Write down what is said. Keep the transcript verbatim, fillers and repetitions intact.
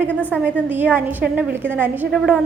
എടുക്കുന്ന സമയത്ത് ദിയ അനീഷേട്ടനെ വിളിക്കുന്നുണ്ട്. അനീഷേട്ടൻ ഇവിടെ വന്ന്.